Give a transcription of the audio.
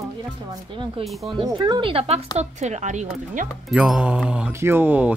이렇게 만지면 그 이거는 플로리다 박스터틀 알이거든요. 이야, 귀여워.